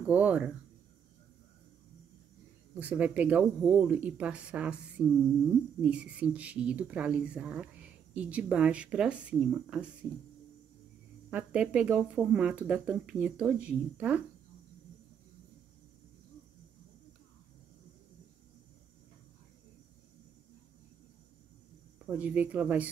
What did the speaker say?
Agora, você vai pegar o rolo e passar assim, nesse sentido, pra alisar, e de baixo pra cima, assim. Até pegar o formato da tampinha todinho, tá? Pode ver que ela vai